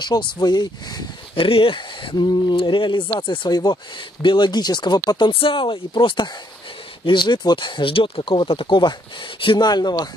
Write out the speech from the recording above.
Своей реализации своего биологического потенциала и просто лежит, вот ждет какого-то такого финального.